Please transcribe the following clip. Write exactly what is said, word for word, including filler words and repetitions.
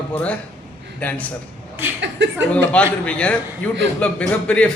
போகிற டான்சர். இவங்களை பார்த்துருப்பீங்க யூடியூப்பில் மிகப்பெரிய.